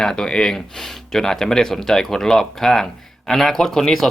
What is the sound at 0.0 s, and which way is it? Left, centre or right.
Speech, centre.